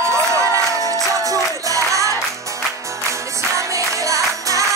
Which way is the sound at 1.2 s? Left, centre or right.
Right.